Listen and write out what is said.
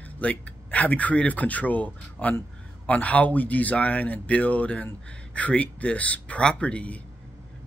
Like having creative control on how we design and build and create this property.